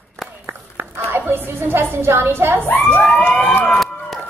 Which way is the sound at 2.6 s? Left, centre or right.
Left.